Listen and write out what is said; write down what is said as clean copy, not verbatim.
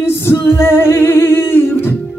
Enslaved.